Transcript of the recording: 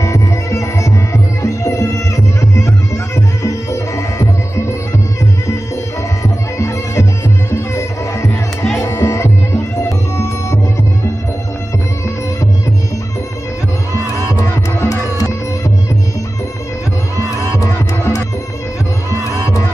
(no speech)